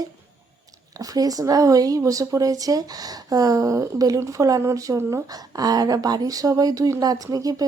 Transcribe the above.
Fresh না হয়েই বসে পড়েছে বেলুন ফোলানোর জন্য। আর বাড়ির সবাই দুই নাতনিকে।